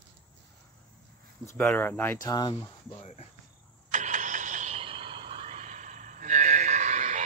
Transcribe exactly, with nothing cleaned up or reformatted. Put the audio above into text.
It's better at nighttime, but.